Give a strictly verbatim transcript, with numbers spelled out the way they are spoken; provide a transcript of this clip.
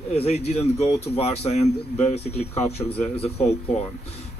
They didn't go to Warsaw and basically capture the, the whole Poland.